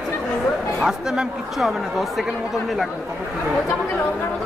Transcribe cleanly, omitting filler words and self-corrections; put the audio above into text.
আসতে ম্যাম, কিচ্ছু হবে না, 10 সেকেন্ড মতো এমনি লাগবে, তারপর ঠিক হয়ে যাবে। আমাকে লঙ্কার মতো।